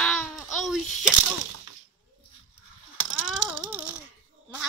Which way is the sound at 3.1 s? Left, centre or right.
Centre.